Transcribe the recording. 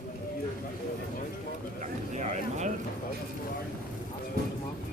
Danke sehr einmal.